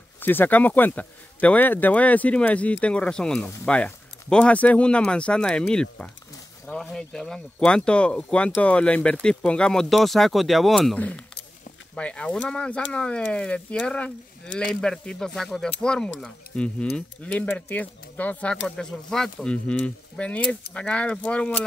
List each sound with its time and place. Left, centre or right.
0.2 s speech: centre